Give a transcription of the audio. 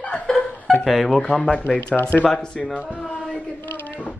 Okay, we'll come back later. Say bye, Christina. Bye, good night.